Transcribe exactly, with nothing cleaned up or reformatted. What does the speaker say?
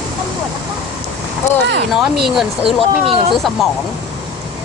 ตำรวจแล้วก็ เออดีเนาะมีเงินซื้อรถไม่มีเงินซื้อสมอง